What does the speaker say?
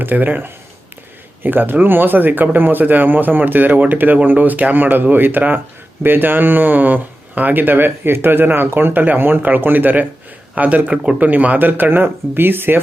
ಮಾಡ್ತಿದ್ದಾರೆ. ಈಗ ಅದರಲ್ಲೂ ಮೋಸ, ಸಿಕ್ಕಾಪಟ್ಟೆ ಮೋಸ ಮಾಡ್ತಿದ್ದಾರೆ. OTP ತಗೊಂಡು ಸ್ಕ್ಯಾಮ್ ಮಾಡೋದು, ಈ ಥರ ಬೇಜಾನು ಆಗಿದ್ದಾವೆ. ಎಷ್ಟೋ ಜನ ಅಕೌಂಟಲ್ಲಿ ಅಮೌಂಟ್ ಕಳ್ಕೊಂಡಿದ್ದಾರೆ ಆಧಾರ್ ಕಾರ್ಡ್ ಕೊಟ್ಟು. ನಿಮ್ಮ ಆಧಾರ್ ಕಾರ್ಡ್ನ ಬಿ ಸೇಫ್.